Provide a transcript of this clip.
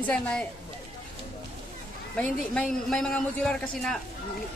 Minsan may mga modular kasi na.